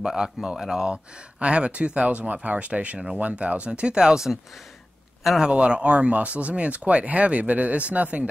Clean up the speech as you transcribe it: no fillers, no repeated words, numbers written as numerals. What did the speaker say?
by OKMO at all. I have a 2,000 watt power station and a 1,000. 2,000, I don't have a lot of arm muscles. I mean, it's quite heavy, but it's nothing.